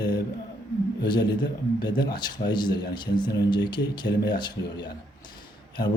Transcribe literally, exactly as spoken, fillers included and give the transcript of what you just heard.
Özelliği de bedel açıklayıcıdır. Yani kendisinden önceki kelimeyi açıklıyor yani. Yani.